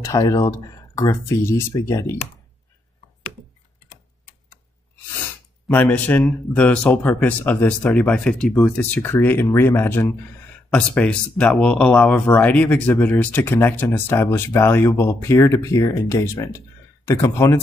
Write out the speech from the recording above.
Titled Graffiti Spaghetti. My mission, the sole purpose of this 30 by 50 booth, is to create and reimagine a space that will allow a variety of exhibitors to connect and establish valuable peer-to-peer engagement. The components